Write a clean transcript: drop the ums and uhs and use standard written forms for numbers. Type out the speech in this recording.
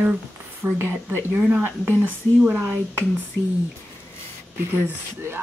Forget that you're not gonna see what I can see because